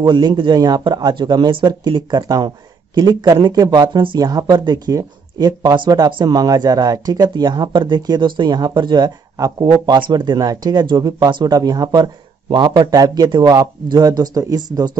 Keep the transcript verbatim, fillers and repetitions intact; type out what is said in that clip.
वो लिंक जो है यहाँ पर आ चुका है। मैं इस पर क्लिक करता हूँ। क्लिक करने के बाद फ्रेंड्स यहाँ पर देखिए एक पासवर्ड आपसे मांगा जा रहा है, ठीक है। तो यहाँ पर देखिए दोस्तों, यहाँ पर जो है आपको वो पासवर्ड देना है, ठीक है। जो भी पासवर्ड आप यहाँ पर वहाँ पर टाइप किए थे वो आप जो है दोस्तों इस दोस्तों।